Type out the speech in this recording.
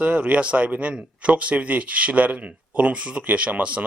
Rüya sahibinin çok sevdiği kişilerin olumsuzluk yaşamasını.